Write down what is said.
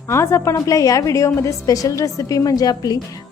आज आपण आपल्या या व्हिडिओमध्ये स्पेशल रेसिपी म्हणजे आपली.